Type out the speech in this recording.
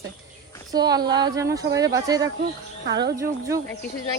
So আল্লাহ যেন সবাই বাঁচাই রাখুক আরো যুগ যুগ। কিছুদিন।